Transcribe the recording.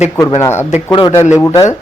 করবেন, অর্ধেক করে ওটা লেবুটা।